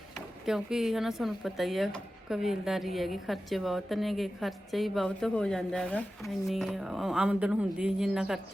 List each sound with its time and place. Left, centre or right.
0.4 s speech: centre